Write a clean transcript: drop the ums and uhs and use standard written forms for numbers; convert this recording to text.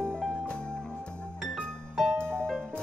(no speech)